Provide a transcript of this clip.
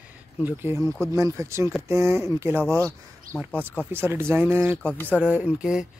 जो कि हम खुद मैन्युफैक्चरिंग करते हैं। इनके अलावा हमारे पास काफ़ी सारे डिज़ाइन हैं, काफ़ी सारे इनके।